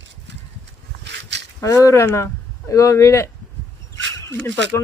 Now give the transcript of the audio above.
అదెవరు అన్న? ఇగో వీడే. నేను పక్కన.